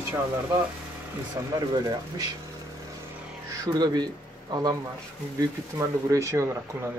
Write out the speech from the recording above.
Çağlarda insanlar böyle yapmış. Şurada bir alan var. Büyük ihtimalle burayı şey olarak kullanıyor.